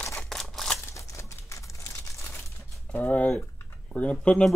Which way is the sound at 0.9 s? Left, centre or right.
Left.